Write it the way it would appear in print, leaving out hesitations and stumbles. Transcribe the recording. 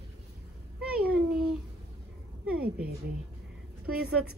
Hi, honey. Hi, baby. Please let's